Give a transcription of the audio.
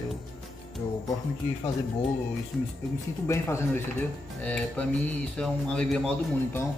Eu gosto muito de fazer bolo, eu me sinto bem fazendo isso, entendeu? Pra mim isso é uma alegria maior do mundo, então.